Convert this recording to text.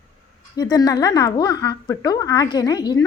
ಇದನ್ನೆಲ್ಲ ನಾವು ಹಾಕ್ಬಿಟ್ಟು ಹಾಗೆಯೇ ಇನ್ನೂ.